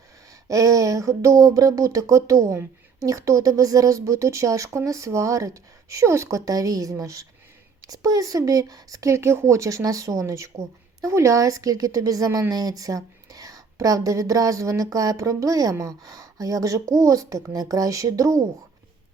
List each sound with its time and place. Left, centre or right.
0.4 s a woman's voice: right